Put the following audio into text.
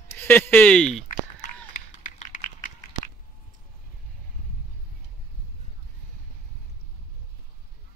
Hey.